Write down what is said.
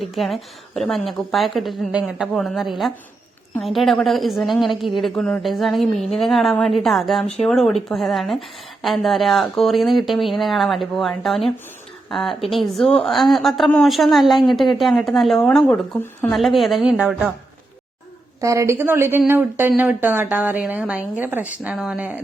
ഇരിക്കുകയാണ്. ഒരു മഞ്ഞക്കുപ്പായൊക്കെ ഇട്ടിട്ടുണ്ട്. എങ്ങോട്ടാ പോകണമെന്നറിയില്ല. അതിന്റെ ഇട കൂടെ ഇസുവിനെ ഇങ്ങനെ കിരിയെടുക്കുന്നുണ്ട്. ഇസുവാണെങ്കിൽ മീനിനെ കാണാൻ വേണ്ടിയിട്ട് ആകാംക്ഷയോട് ഓടിപ്പോയതാണ്. എന്താ പറയുക, കോറിന്ന് കിട്ടിയ മീനിനെ കാണാൻ വേണ്ടി പോവാണ് കേട്ടോ അവന്. പിന്നെ ഇസു അത്ര മോശമൊന്നല്ല, ഇങ്ങോട്ട് കിട്ടി അങ്ങോട്ട് നല്ലോണം കൊടുക്കും. നല്ല വേദന ഉണ്ടാവും കേട്ടോ. പെരടിക്ക് നുള്ളിട്ട് എന്നെ വിട്ടോ എന്നെ വിട്ടോ എന്നാട്ടാ പറയണത്. ഭയങ്കര പ്രശ്നമാണ് ഓനെ.